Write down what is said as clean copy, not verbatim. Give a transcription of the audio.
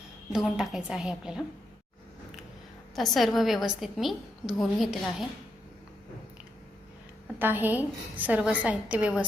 धुवून टाकायचं आहे आपल्याला. आता सर्व व्यवस्थित मी धुवून घेतलेलं आहे. आता हे सर्व साहित्य व्यवस्थित.